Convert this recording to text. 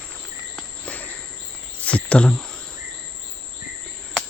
Sitalang.